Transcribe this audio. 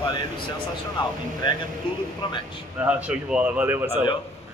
Aparelho sensacional, entrega tudo que promete. Ah, show de bola, valeu, Marcelo. Valeu.